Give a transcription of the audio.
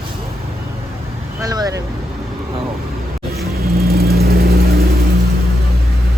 നല്ല മധുരം. ആണോ?